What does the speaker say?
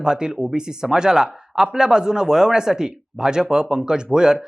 विदर्भातील ओबीसी समाजाला आपल्या बाजूने वळवण्यासाठी भाजप पंकज भोयर.